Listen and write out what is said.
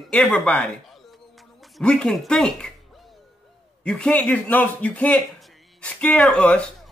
Everybody. We can think. You can't just, no, you can't scare us.